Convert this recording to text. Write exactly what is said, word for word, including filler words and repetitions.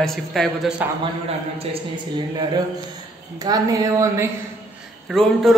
Shift అయిపోతే సామాన్ కూడా అన్నీ వచ్చేసినాయి, సిలిండర్ ఇంకా అన్నీ ఏమో ఉన్నాయి. Room tour.